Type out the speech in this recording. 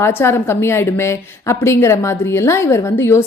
ஆச்சாரம் கம்மியாயிடுமே அப்படிங்கிற மாதிரி எல்லாம் இவர் வந்து.